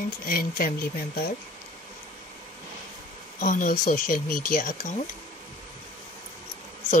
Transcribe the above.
And family members on all social media accounts. So